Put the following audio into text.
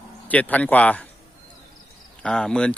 7,000 กว่า